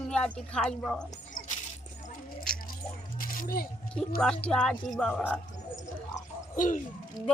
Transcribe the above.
আছি খাই বাবা, কি কষ্ট আছি বাবা।